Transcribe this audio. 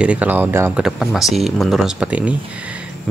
Jadi kalau dalam ke depan masih menurun seperti ini,